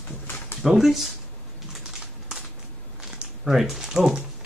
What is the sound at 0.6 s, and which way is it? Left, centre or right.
Speech, centre.